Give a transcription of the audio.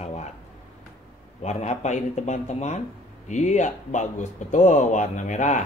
Warna apa ini teman-teman? Iya, bagus, betul, warna merah.